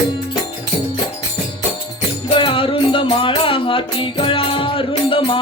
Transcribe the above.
गळा रुंद माळा हाती, गळा रुंद.